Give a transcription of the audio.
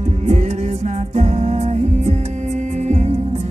It is not dying.